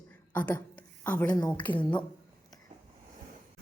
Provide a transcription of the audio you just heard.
അതാ അവളെ നോക്കി നിന്നു.